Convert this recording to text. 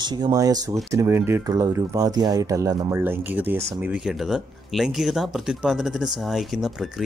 മാനുഷികമായ സുഖത്തിന് വേണ്ടിയിട്ടുള്ള ഒരു ഉപാധിയായിട്ടല്ല നമ്മൾ ലൈംഗികതയെ സമീപിക്കേണ്ടത്. ലൈംഗികത പ്രത്യുത്പാദനത്തിന് സഹായിക്കുന്ന പ്രക്രിയ.